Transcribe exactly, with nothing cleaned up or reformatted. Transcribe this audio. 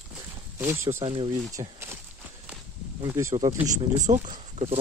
Вы все сами увидите. Вот здесь вот отличный лесок, в котором